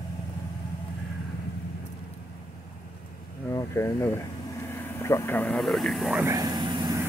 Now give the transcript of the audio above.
Okay, another truck coming. I better get going.